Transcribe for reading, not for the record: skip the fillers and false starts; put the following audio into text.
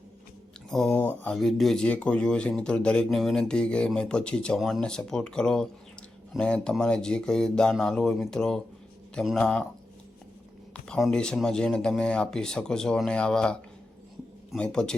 તો આ વિડીયો જે કોઈ જુએ છે મિત્રો, દરેકને વિનંતી કે મહિપતસિંહ ચૌહાણને સપોર્ટ કરો અને તમારે જે કંઈ દાન આલવું હોય મિત્રો, તેમના ફાઉન્ડેશનમાં જઈને તમે આપી શકો છો. અને આવા મહિપતસિંહ.